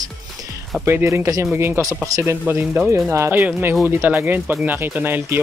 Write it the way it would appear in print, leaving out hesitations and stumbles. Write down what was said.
Pwede rin kasi maging cause of accident mo din daw yun. At ayun, may huli talaga yun pag nakita ng LTO.